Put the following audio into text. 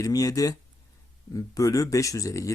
27 bölü 5 üzeri.